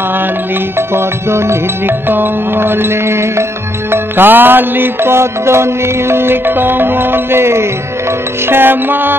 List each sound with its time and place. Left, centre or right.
0.7 s music: right
2.0 s music: right
3.9 s music: right